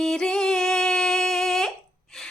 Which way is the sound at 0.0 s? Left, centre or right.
Centre.